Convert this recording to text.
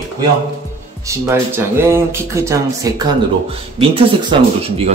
있고요. 신발장은 키크장 3칸으로 민트 색상으로 준비가